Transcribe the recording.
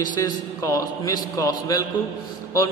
Miss कॉसवेल को और।